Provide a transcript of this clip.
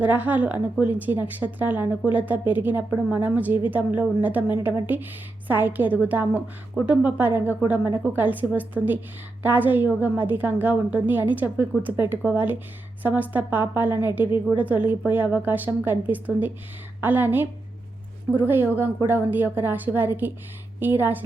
గ్రహాలు అనుకూలించి నక్షత్రాల అనుకూలత పెరిగినప్పుడు మనము జీవితంలో ఉన్నతమైనటువంటి స్థాయికి ఎదుగుతాము. కుటుంబ పరంగా కూడా మనకు కలిసి వస్తుంది. రాజయోగం అధికంగా ఉంటుంది అని చెప్పి గుర్తుపెట్టుకోవాలి. సమస్త పాపాలనేటివి కూడా తొలగిపోయే అవకాశం కనిపిస్తుంది. అలానే గృహయోగం కూడా ఉంది ఈ యొక్క రాశి వారికి. ఈ రాశి.